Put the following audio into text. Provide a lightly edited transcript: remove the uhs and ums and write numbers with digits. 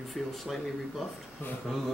You feel slightly rebuffed?